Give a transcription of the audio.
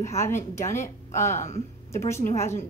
Haven't done it, the person who hasn't